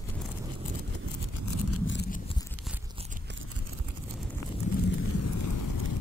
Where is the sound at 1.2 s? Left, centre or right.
Left.